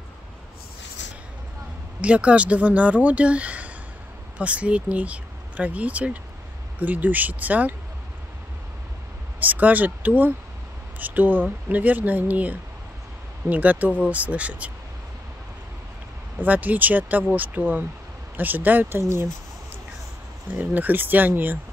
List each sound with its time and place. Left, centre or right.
2.0 s speech: centre
9.4 s speech: right
16.3 s speech: right
20.5 s speech: right